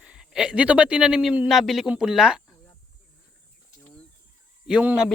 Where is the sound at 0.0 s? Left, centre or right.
Centre.